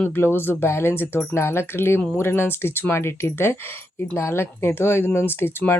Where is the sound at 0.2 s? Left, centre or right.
Left.